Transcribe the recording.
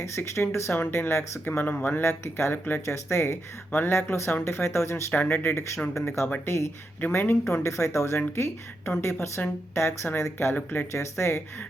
16 to 17 ల్యాక్స్కి మనం 1 ల్యాక్కి calculate చేస్తే 1 ల్యాక్లో 75,000 standard deduction ఉంటుంది కాబట్టి రిమైనింగ్ 25,000కి 20% ట్యాక్స్ అనేది క్యాలిక్యులేట్ చేస్తే.